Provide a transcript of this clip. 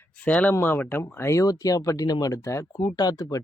சேலம் மாவட்டம் அயோத்தியாப்பட்டினம் அடுத்த கூட்டாத்துப்பட்டி.